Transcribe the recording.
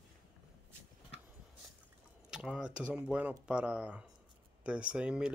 Ah, estos son buenos para de 6 milímetros.